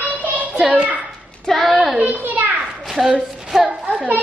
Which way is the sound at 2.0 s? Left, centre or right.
Right.